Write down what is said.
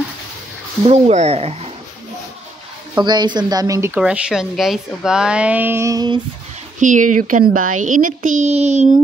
Brewer. Oh guys, ang daming decoration, guys. Oh guys, here you can buy anything.